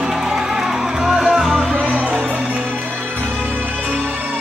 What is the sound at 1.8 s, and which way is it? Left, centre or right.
Music, right.